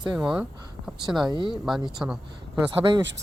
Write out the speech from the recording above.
쌩얼 합친아이 12,000원. 그리고 464.